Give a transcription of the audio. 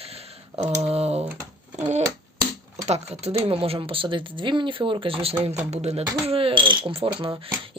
Ну, так, туди ми можемо посадити дві мініфігурки, звісно, їм там буде не дуже комфортно.